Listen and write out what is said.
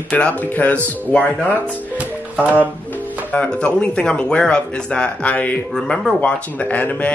Picked it up because why not? The only thing I'm aware of is that I remember watching the anime.